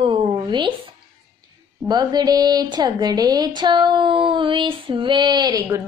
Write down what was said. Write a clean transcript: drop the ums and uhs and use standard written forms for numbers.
26, બગડે છગડે 26. Very good.